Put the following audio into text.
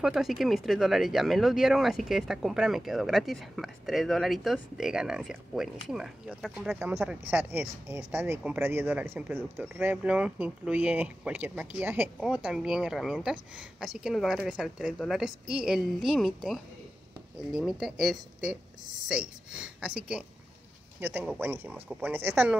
Foto, así que mis $3 ya me los dieron, así que esta compra me quedó gratis, más 3 dolaritos de ganancia. Buenísima. Y otra compra que vamos a realizar es esta de compra $10 en productos Revlon. Incluye cualquier maquillaje o también herramientas, así que nos van a regresar $3 y el límite es de 6. Así que yo tengo buenísimos cupones. Esta no